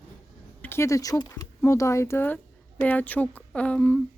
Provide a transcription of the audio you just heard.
Türkiye'de çok modaydı veya çok.